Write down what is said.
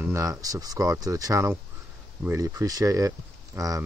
And subscribe to the channel. Really appreciate it.